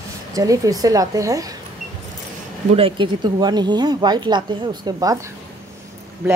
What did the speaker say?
चलिए फिर से लाते हैं, बुढ़ा 1 केजी तो हुआ नहीं है, वाइट लाते हैं, उसके बाद।